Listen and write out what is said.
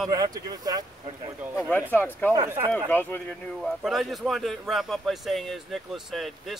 Do I have to give it back? Okay. Oh, Red Sox colors too. Goes with your new. But I just wanted to wrap up by saying, as Nicholas said, this.